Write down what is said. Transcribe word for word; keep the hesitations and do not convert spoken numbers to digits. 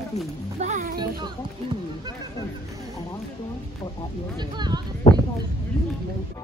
Bye.